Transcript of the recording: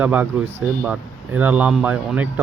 বাঘ রয়েছে, বাট এরা লম্বায় অনেকটা।